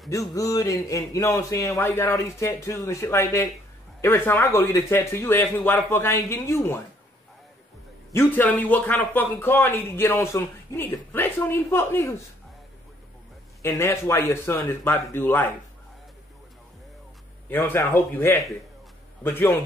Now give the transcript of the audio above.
Do good and you know what I'm saying? Why you got all these tattoos and shit like that? Every time I go to get a tattoo, you ask me why the fuck I ain't getting you one. You telling me what kind of fucking car I need to get on some, you need to flex on these fuck niggas. And that's why your son is about to do life. You know what I'm saying? I hope you happy. But you don't.